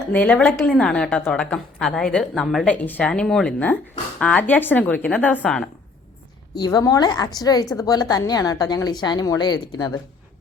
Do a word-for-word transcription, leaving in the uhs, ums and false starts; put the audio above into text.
നിലവിളക്കിൽ നിന്നാണ് കേട്ടോ തുടക്കം. അതായത് നമ്മളുടെ ഇഷാനി മോൾ ഇന്ന് ആദ്യാക്ഷരം കുറിക്കുന്ന ദിവസമാണ്. ഇവമോളെ അക്ഷരം എഴുതിച്ചതുപോലെ തന്നെയാണ് കേട്ടോ ഞങ്ങൾ ഇഷാനി മോളെ എഴുതിക്കുന്നത്.